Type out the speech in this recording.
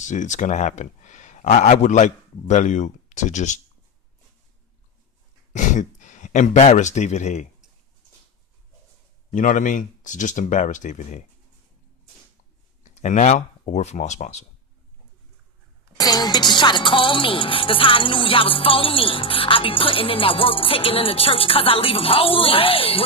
It's going to happen. I would like Bellew to just embarrass David Haye. You know what I mean? To just embarrass David Haye. And now, a word from our sponsor. Same bitches try to call me. That's how I knew y'all was phony. I be putting in that work, taking in the church, cause I leave them holy.